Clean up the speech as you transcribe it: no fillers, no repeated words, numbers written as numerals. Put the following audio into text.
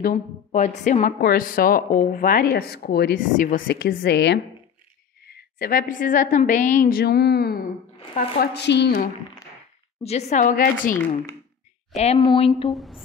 Pode ser uma cor só ou várias cores, se você quiser. Você vai precisar também de um pacotinho de salgadinho. É muito